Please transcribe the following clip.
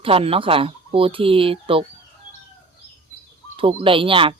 ท่านเนาะค่ะ ผู้ที่ตก ทุกข์ได้ยาก